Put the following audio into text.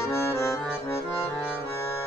(no speech)